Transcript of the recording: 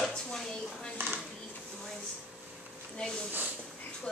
2,800 feet minus negative.